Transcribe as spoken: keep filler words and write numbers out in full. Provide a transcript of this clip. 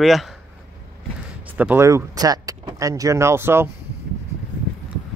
It's the BlueTEC engine also.